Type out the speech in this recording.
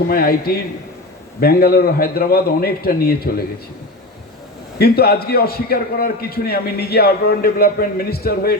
সময় আইটির ব্যাঙ্গালোর, হায়দ্রাবাদ অনেকটা নিয়ে চলে গেছে। কিন্তু আজকে অস্বীকার করার কিছু নেই। আমি নিজে urban development minister হয়ে।